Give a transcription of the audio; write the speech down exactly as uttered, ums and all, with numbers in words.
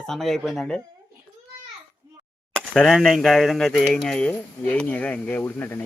సన్నగా అయిపోయిందండి. సరే అండి, ఇంకా ఈ విధంగా అయితే వేగినాయి వేగినాయిగా ఇంకా ఉడికినట్టు.